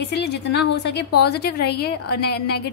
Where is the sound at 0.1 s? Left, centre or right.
Left.